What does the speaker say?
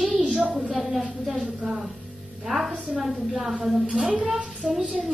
Jocuri care le-aș putea juca dacă se va întâmpla faza cu Minecraft, să nu.